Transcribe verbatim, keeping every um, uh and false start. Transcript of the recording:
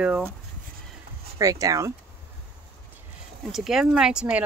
Break down. And to give my tomato